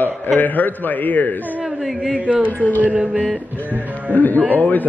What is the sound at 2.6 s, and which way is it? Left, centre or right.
Speech, left.